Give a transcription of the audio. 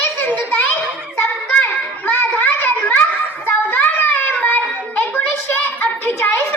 सिंधुताई सपकाळ. माझा जन्म 14 नोव्हेंबर 1948.